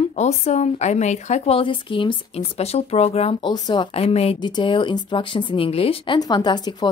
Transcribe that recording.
Also, I made high quality schemes in special program. Also, I made detailed instructions in English and fantastic photos.